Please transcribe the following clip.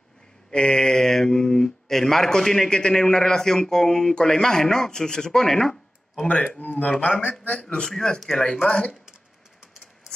El marco tiene que tener una relación con la imagen, ¿no? Se supone, ¿no? Hombre, normalmente lo suyo es que la imagen